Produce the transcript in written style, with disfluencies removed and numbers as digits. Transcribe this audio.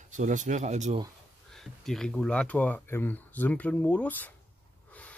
So, das wäre also die Regulator im simplen Modus.